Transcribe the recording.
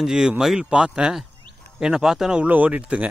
5 மயில் பார்த்தேன். என்னை பார்த்தோன்னா உள்ளே ஓடிடுத்துங்க.